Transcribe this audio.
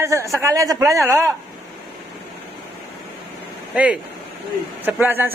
Sekalian sebelahnya loh. Hei, sebelahnya.